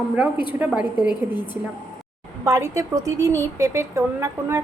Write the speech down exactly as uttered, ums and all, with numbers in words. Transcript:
আমরাও কিছুটা বাড়িতে রেখে দিয়েছিলাম। বাড়িতে প্রতিদিনই পেঁপের কোনো না কোনো।